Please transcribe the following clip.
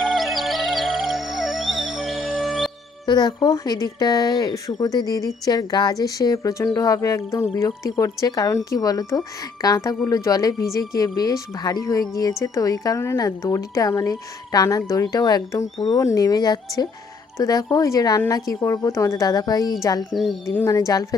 তো দেখো এদিকটায় শুকোতে দিয়ে দিচ্ছি। আর গাছ এসে প্রচণ্ডভাবে একদম বিরক্তি করছে, কারণ কি বলতো, কাঁথাগুলো জলে ভিজে গিয়ে বেশ ভারী হয়ে গিয়েছে। তো ওই কারণে না দড়িটা মানে টানার দড়িটাও একদম পুরো নেমে যাচ্ছে। তো দেখো এই যে রান্না কি করব, তোমাদের দাদাভাই জাল মানে জাল।